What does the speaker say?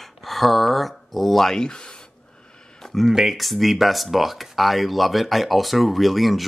Her life makes the best book. I love it. I also really enjoy.